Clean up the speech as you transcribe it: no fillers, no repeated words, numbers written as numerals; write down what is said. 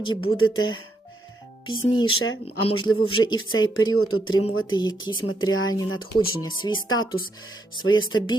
Будете пізніше, а можливо, вже і в цей період отримувати якісь матеріальні надходження, свій статус, своє стабільність.